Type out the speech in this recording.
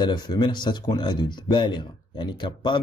La femelle خصها تكون adulte، بالغة، يعني capable.